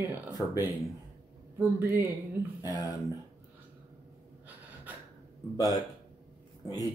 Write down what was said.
For Bing. For Bing. But he